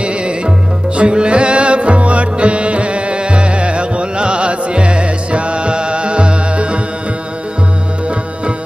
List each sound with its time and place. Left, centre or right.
0.0 s music: right